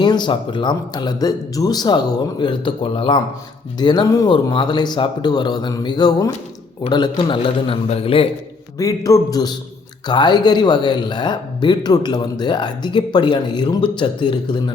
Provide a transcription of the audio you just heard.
சாப்பிடலாம் அல்லது ஜூஸாகவும் எடுத்துக்கொள்ளலாம். தினமும் ஒரு மாதுளை சாப்பிட்டு வருவதன் மிகவும் உடலுக்கு நல்லது நண்பர்களே. பீட்ரூட் ஜூஸ் காய்கறி வகையில் பீட்ரூட்டில் அதிகப்படியான இரும்பு சத்து இருக்குது.